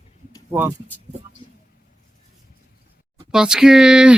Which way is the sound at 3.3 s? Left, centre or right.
Centre.